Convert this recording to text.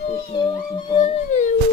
Personal life in public.